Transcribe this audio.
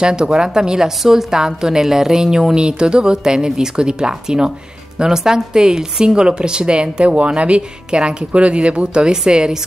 140.000 soltanto nel Regno Unito, dove ottenne il disco di platino. Nonostante il singolo precedente, Wannabe, che era anche quello di debutto, avesse